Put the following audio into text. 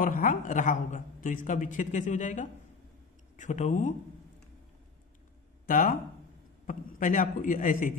और हा रहा होगा, तो इसका विच्छेद कैसे हो जाएगा, छोटऊ ता, पहले आपको ऐसे ही।